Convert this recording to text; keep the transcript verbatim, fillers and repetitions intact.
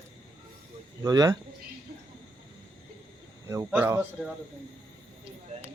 જોજો હે. એ ઉપર આવો. બસ, રહેવા દો.